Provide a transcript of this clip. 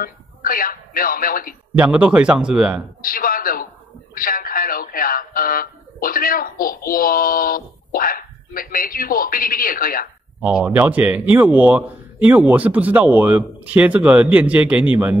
可以啊，没有问题。两个都可以上，是不是？西瓜的现在开了 OK 啊，我这边我还没遇过，哔哩哔哩也可以啊。哦，了解，因为我是不知道我贴这个链接给你们。